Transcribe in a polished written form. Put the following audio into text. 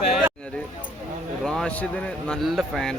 റാഷിദിന് നല്ല ഫാൻസ്.